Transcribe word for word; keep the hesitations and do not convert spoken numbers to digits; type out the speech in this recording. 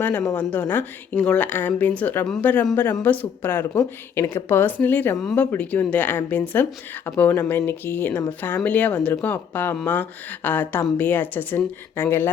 நம்ம வந்தோன்னா இங்கே உள்ள ஆம்பியன்ஸும் ரொம்ப ரொம்ப ரொம்ப சூப்பராக இருக்கும். எனக்கு பர்சனலி ரொம்ப பிடிக்கும் இந்த ஆம்பியன்ஸு. அப்போது நம்ம இன்றைக்கி நம்ம ஃபேமிலியாக வந்திருக்கோம். அப்பா, அம்மா, தம்பி, அச்சச்சன், நாங்கள்.